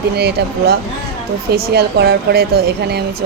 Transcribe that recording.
দিনের এটা ব্লগ। তো ফেসিয়াল করার পরে তো এখানে আমি।